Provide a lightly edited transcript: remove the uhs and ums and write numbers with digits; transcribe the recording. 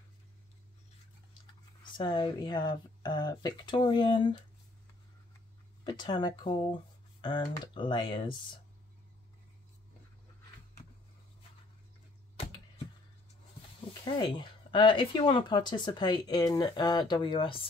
So we have Victorian, botanical and layers. Okay, if you want to participate in WS